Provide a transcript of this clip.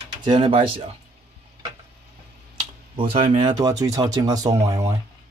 这按呢歹食，无彩明仔拄仔水草种较爽歪歪。